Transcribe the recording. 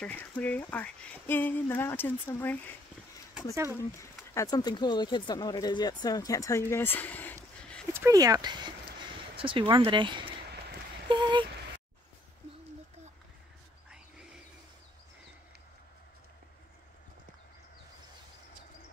We are in the mountains somewhere, looking at something cool. The kids don't know what it is yet, so I can't tell you guys. It's pretty out. It's supposed to be warm today. Yay! Mom, look up.